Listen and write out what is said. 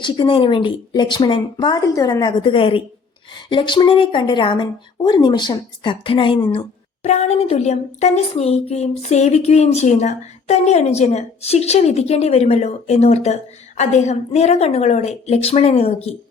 രക്ഷിക്കുന്നതിനു വേണ്ടി ലക്ഷ്മണൻ വാതിൽ തുറന്നകത്തു കയറി. ലക്ഷ്മണനെ കണ്ട രാമൻ ഒരു നിമിഷം സ്തബ്ധനായി നിന്നു. പ്രാണന് തുല്യം തന്നെ സ്നേഹിക്കുകയും സേവിക്കുകയും ചെയ്യുന്ന തന്റെ അനുജന് ശിക്ഷ വിധിക്കേണ്ടി വരുമല്ലോ എന്നോർത്ത് അദ്ദേഹം നിറകണ്ണുകളോടെ ലക്ഷ്മണനെ നോക്കി.